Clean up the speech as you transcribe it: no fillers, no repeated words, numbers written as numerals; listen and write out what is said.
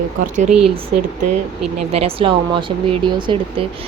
കുറച്ച് റീൽസ് എടുത്ത്, പിന്നെ ഇവരെ slow motion videos എടുത്ത്.